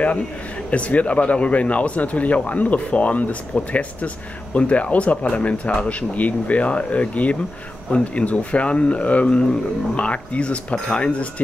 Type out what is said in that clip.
Werden. Es wird aber darüber hinaus natürlich auch andere Formen des Protestes und der außerparlamentarischen Gegenwehr geben. Und insofern mag dieses Parteiensystem